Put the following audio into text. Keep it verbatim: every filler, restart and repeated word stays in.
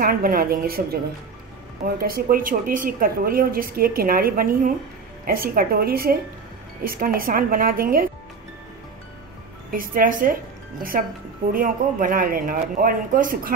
निशान बना देंगे सब जगह। और कैसे कोई छोटी सी कटोरी हो जिसकी एक किनारी बनी हो, ऐसी कटोरी से इसका निशान बना देंगे। इस तरह से सब पूड़ियों को बना लेना और इनको सुखा।